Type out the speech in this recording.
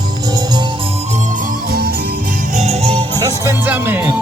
Rozpędzamy.